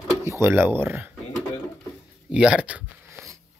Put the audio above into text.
Hijo de la gorra. Y harto.